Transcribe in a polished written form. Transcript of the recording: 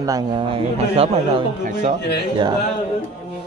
Là hàng xóm hay sao? Hàng xóm. Dạ.